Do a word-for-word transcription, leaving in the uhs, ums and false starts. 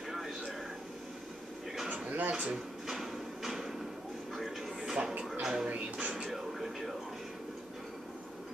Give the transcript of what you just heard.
Guys there. You got Try not to. Clear to engage. Fuck, out of range. Good kill, good kill.